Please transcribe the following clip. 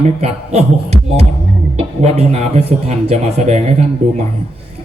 ไม่กัด โอ้โห มอสวัฒนาเพชรสุพรรณจะมาแสดงให้ท่านดูใหม่